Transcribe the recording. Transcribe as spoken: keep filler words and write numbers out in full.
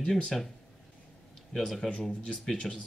Убедимся. Я захожу в диспетчер.